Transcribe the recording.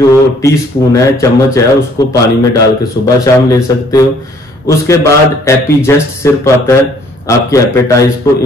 जो टीस्पून है, चम्मच है, उसको पानी में डाल के सुबह शाम ले सकते हो। उसके बाद एपीजेस्ट सिरप आता है, आपकी एपेटाइज को